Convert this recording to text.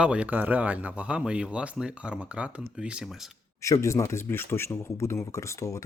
Яка реальна вага моєї власної Arrma Kraton 8S. Щоб дізнатись більш точну вагу, будемо використовувати